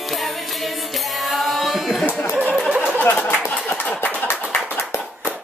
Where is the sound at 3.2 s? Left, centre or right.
Left.